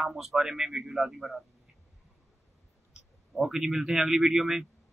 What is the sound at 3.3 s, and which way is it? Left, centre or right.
A man's voice, centre.